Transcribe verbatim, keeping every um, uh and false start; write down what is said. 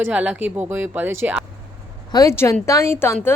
જ હાલાકી ભોગવવી પડે છે. હવે જનતાની તંત્ર.